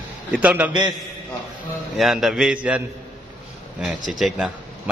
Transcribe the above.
Itong the best. Yan, the best yan. Eh, check na.